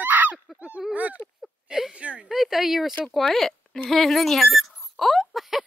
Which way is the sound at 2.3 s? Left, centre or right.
Centre.